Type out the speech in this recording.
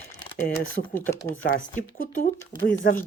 Суху таку застібку тут. Ви завжди.